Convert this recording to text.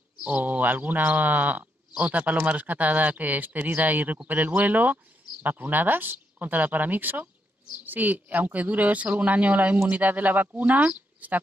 O alguna otra paloma rescatada que esté herida y recupere el vuelo, vacunadas contra la paramixo. Sí, aunque dure solo un año la inmunidad de la vacuna, está